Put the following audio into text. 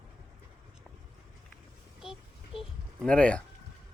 Gitti. Nereye?